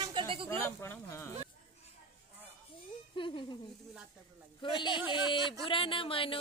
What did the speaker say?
प्रणाम प्रणाम। हाँ। होली है, बुरा न मानो।